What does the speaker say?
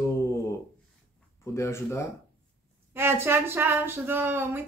Puder ajudar. É, o Thiago já ajudou muita.